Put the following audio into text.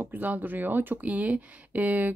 Çok güzel duruyor. Çok iyi.